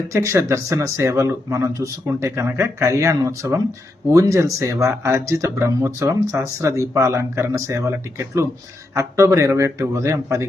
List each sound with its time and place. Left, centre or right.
0.1 s speech: right